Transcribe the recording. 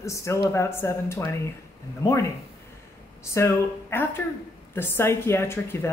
It's still about 7:20 in the morning. So after the psychiatric